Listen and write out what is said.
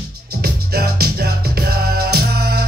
Da, da, da.